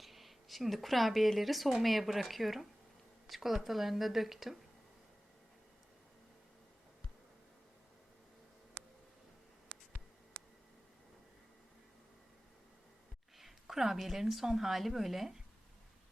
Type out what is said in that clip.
Şimdi kurabiyeleri soğumaya bırakıyorum. Çikolatalarını da döktüm. Kurabiyelerin son hali böyle.